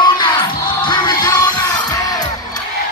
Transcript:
Now. Here we go now.